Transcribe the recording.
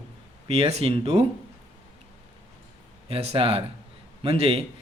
PS into SR. म्हणजे.